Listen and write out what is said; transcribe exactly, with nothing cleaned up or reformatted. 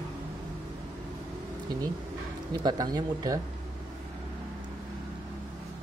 Ini, ini batangnya muda.